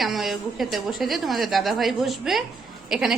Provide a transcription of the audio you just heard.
জামাইবাবু খেতে বসেছে, তোমাদের দাদাভাই বসবে এখানে।